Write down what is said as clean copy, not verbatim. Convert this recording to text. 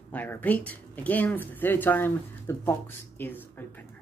I repeat, again, for the third time, the box is open.